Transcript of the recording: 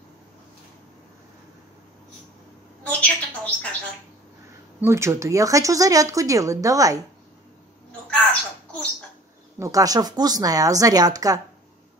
Ну, что ты можешь сказать? Ну что ты, я хочу зарядку делать, давай. Ну, каша вкусно. Ну, каша вкусная, а зарядка?